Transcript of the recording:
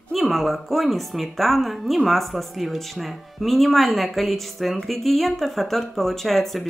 Ни молоко, ни сметана, ни масло сливочное. Минимальное количество ингредиентов, а торт получается.